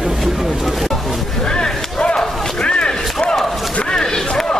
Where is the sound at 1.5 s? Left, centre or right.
Left.